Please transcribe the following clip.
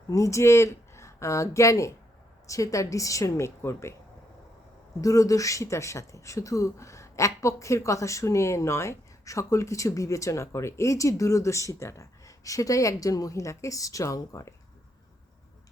নিজের জ্ঞানে সে তার ডিসিশন মেক করবে দূরদর্শিতার সাথে, শুধু এক পক্ষের কথা শুনে নয়, সকল কিছু বিবেচনা করে। এই যে দূরদর্শিতাটা, সেটাই একজন মহিলাকে স্ট্রং করে।